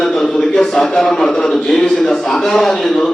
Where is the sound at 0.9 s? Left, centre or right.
Centre.